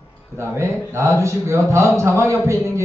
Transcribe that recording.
그 다음에 나와주시고요. 다음 자막 옆에 있는 게.